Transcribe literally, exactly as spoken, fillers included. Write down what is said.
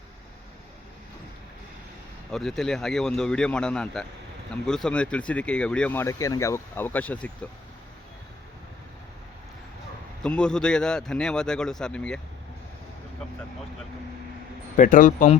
ಅವ್ರ ಜೊತೆಲಿ ಹಾಗೆ ಒಂದು ವಿಡಿಯೋ ಮಾಡೋಣ ಅಂತ ನಮ್ಮ ಗುರುಸ್ವಾಮಿ ತಿಳಿಸಿದ್ದಕ್ಕೆ ಈಗ ವಿಡಿಯೋ ಮಾಡೋಕ್ಕೆ ನನಗೆ ಅವ ಅವಕಾಶ ಸಿಕ್ತು. ತುಂಬ ಹೃದಯದ ಧನ್ಯವಾದಗಳು ಸರ್ ನಿಮಗೆ. Welcome sir, most welcome. Petrol pump.